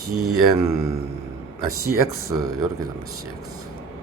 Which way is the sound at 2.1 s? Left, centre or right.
Centre.